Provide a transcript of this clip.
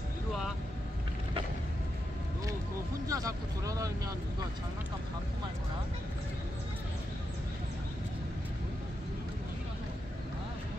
이리 와. 너 그거 혼자 자꾸 돌아다니면 이거 장난감 반품할 거야.